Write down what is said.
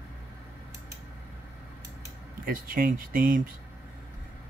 Let's change themes.